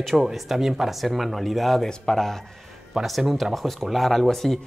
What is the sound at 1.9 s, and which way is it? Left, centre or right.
Speech, centre.